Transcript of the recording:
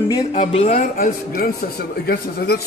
También hablar al gran sacerdote.